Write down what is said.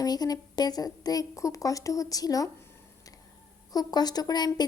আমি এখানে পেঁচাতে খুব কষ্ট হচ্ছিল, খুব কষ্ট করে আমি।